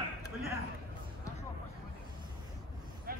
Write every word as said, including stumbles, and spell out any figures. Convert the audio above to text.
Бля.